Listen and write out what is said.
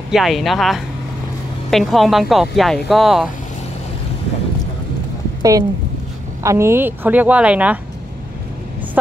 ใหญ่นะคะ เป็นคลองบางกอกใหญ่ก็ เป็น อันนี้เขาเรียกว่าอะไรนะ